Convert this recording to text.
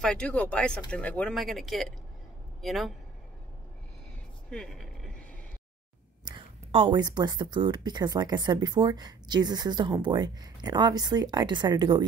If I do go buy something, like, what am I gonna get? You know? Always bless the food because, like I said before, Jesus is the homeboy. And obviously, I decided to go eat.